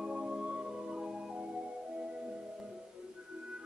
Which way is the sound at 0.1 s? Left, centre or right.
Right.